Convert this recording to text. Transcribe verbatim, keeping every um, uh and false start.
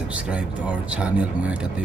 Subscribe to our channel, mga.